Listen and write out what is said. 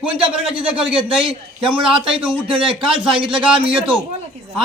कोणत्या प्रकारची दखल घेत नाही. त्यामुळे आता इथून उठणे नाही. काल सांगितलं का आम्ही येतो.